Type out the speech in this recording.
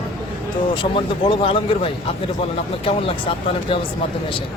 তো সম্মানিত বড় ভাই আলমগীর ভাই, আপনি এটা বলেন আপনার কেমন লাগছে আত্মা আলম ট্রাভেলসের মাধ্যমে এসে?